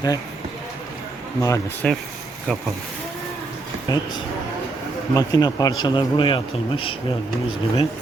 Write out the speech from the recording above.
Ve maalesef kapalı. Evet. Makine parçaları buraya atılmış gördüğünüz gibi.